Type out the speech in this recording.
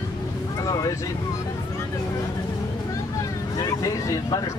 Hello, Izzy. There's Daisy and Buttercup.